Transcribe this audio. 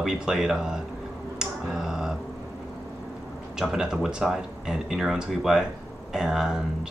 We played Jumpin' at the Woodside and In Your Own Sweet Way and.